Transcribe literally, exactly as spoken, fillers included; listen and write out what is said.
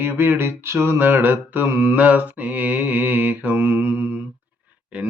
പിടിച്ചു നടത്തുന്ന സ്നേഹം.